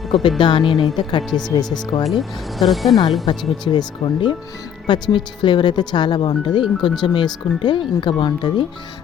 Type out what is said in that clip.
ఒక పెద్ద ఆనియన్ అయితే కట్ చేసి వేసేసుకోవాలి. తర్వాత 4 పచ్చిమిర్చి వేసుకోండి. పచ్చిమిర్చి ఫ్లేవర్ అయితే చాలా బాగుంటుంది. ఇంకొంచెం వేసుకుంటే ఇంకా బాగుంటుంది.